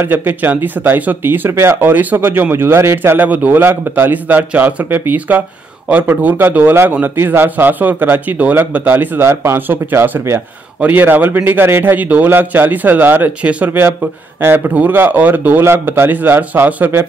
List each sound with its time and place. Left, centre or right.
0.0 s speech: right
13.7 s speech: right